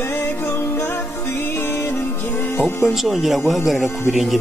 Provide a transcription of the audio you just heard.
Ubwo nzongera guhagarara ku birenge.